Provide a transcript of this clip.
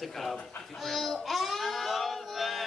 O.